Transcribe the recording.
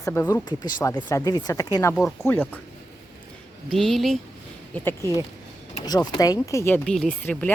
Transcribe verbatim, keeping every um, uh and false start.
Себе в руки, пішла вісля. Дивіться, такий набор кульок. Білі і такі жовтенькі, є білі срібля.